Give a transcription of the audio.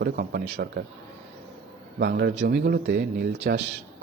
করে কোম্পানির সরকার। বাংলার জমিগুলোতে নীল চাষ।